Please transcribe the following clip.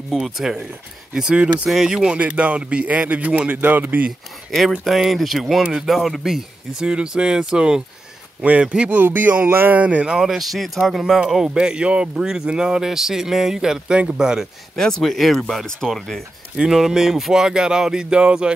Bull Terrier. You see what I'm saying? You want that dog to be active. You want that dog to be everything that you wanted the dog to be. You see what I'm saying? So when people be online and all that shit talking about, oh, backyard breeders and all that shit, man, you got to think about it. That's where everybody started at. You know what I mean? Before I got all these dogs right